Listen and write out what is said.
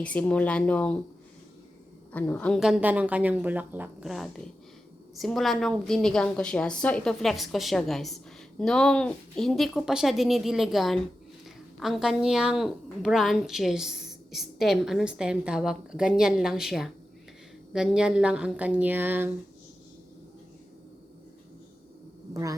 Simula nung, ano, ang ganda ng kanyang bulaklak, grabe. Simula nung dinigan ko siya. So, ipa-flex ko siya, guys. Nung hindi ko pa siya dinidiligan, ang kanyang branches, stem, anong stem tawag? Ganyan lang siya. Ganyan lang ang kanyang branch.